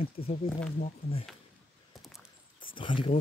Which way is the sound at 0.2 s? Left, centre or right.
Left.